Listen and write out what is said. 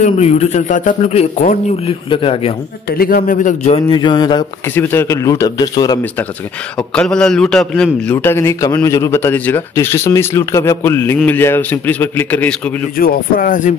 YouTube channel आज आप लोग एक और न्यू लूट लेकर आ गया हूँ। टेलीग्राम में अभी तक ज्वाइन नहीं ज्वाइन होता, किसी भी तरह के लूट अपडेट्स वगैरह मिस ना कर सके। और कल वाला लूट आपने लूटा कि नहीं कमेंट में जरूर बता दीजिएगा। डिस्क्रिप्शन में इस लूट का भी आपको लिंक मिल जाएगा, सिंपली इस पर क्लिक करके इसको भी जो ऑफर आ रहा है।